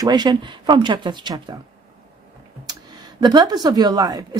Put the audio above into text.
Situation from chapter to chapter. The purpose of your life is